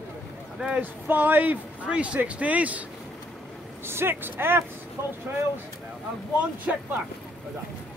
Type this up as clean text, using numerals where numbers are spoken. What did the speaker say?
There's 5 360s, 6 Fs, false trails, and 1 check back.